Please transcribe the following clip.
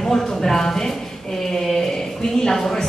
Molto brave, quindi il lavoro è